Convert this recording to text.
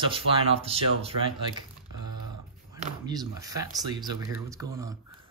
Stuff's flying off the shelves, right? Like, I'm using my fat sleeves over here. What's going on?